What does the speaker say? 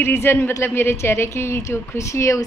Reason मतलब मेरे चेहरे की जो खुशी है।